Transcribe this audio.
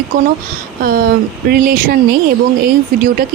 কোনো রিলেশন নেই এবং এই ভিডিওটা।